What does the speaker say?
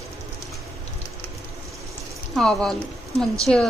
ఆవాలు మంచిగా.